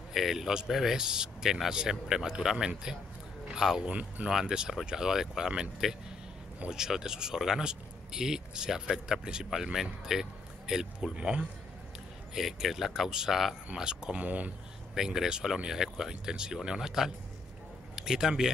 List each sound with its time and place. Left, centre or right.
0.1 s speech: centre
3.8 s speech: right
4.3 s speech: centre
11.1 s speech: right
12.4 s speech: centre
13.7 s speech: centre
14.2 s speech: right
15.0 s speech: centre